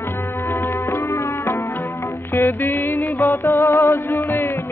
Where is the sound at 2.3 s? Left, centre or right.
Left.